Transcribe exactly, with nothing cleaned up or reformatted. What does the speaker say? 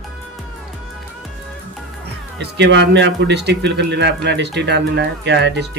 इसके बाद में आपको डिस्ट्रिक्ट फिल कर लेना है, अपना डिस्ट्रिक्ट डाल लेना है, क्या है डिस्ट्रिक्ट।